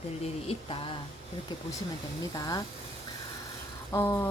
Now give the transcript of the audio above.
될 일이 있다. 이렇게 보시면 됩니다.